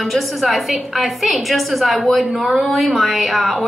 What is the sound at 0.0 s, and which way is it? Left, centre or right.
A woman's voice, centre.